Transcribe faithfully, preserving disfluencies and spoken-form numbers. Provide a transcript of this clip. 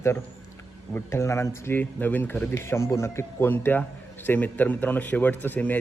तर विठ्ठल नानांची नवीन खरेदी शंभू नक्की कोणत्या सेमीत? तर मित्रांनो, शेवटचं सेमी आहे.